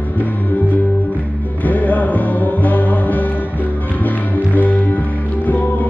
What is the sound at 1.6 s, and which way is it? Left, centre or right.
Music, left.